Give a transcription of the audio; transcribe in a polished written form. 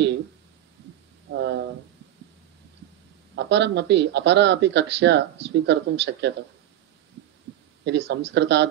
अपरा अपि कक्ष्या स्वीकर्तुं शक्यते। यदि संस्कृतात्।